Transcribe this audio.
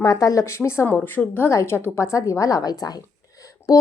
माता लक्ष्मीसमोर शुद्ध गाईच्या तुपाचा दिवा लावायचा आहे.